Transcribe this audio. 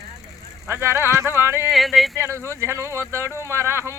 હજાર હાથ વાળી દૈત્યન શું જેનું ઓતડું મારા.